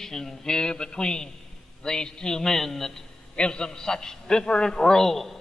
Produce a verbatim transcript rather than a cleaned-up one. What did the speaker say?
Here between these two men that gives them such different roles.